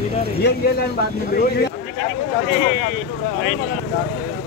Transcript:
ये लाइन बाद में।